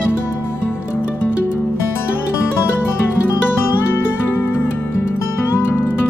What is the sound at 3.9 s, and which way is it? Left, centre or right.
Music, left.